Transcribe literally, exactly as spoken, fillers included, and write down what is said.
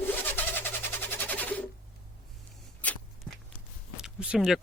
Усім дякую.